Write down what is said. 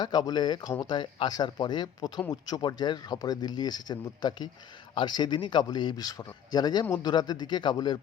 কাবুলে ক্ষমতায় আসার পরে প্রথম উচ্চ পর্যায়ের সফরে দিল্লি এসেছেন মুত্তাকি, আর সেদিনই কাবুলে এই বিস্ফোরণ। জানা যায়, মধ্যরাতের দিকে কাবুলের